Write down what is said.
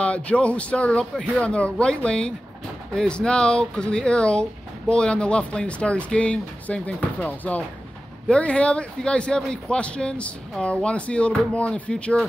Joe, who started up here on the right lane, is now, because of the arrow, bowling on the left lane to start his game. Same thing for Phil. So there you have it. If you guys have any questions or want to see a little bit more in the future,